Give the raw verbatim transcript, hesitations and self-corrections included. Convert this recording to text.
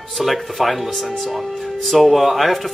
Select the finalists and so on. So uh, I have to